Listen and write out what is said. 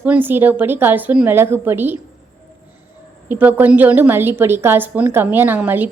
Spoon சீரகப்பொடி, 1/4 spoon மிளகு பொடி, இப்போ கொஞ்சோண்டு மல்லிப்பொடி, 1/4 ஸ்பூன் கம்மியாக நாங்கள் மல்லி.